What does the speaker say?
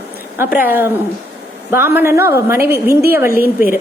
அப்புறம் வாமனனும் அவ மனைவி விந்தியவல்லின்னு பேரு.